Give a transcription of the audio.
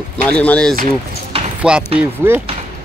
Malere malerèz yo frape vre.